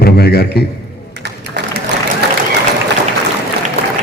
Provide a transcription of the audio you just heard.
బ్రహ్మయ్య గారికి.